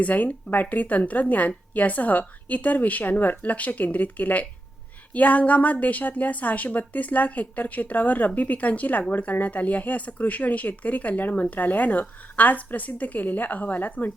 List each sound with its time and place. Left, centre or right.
0.0 s a woman's voice: left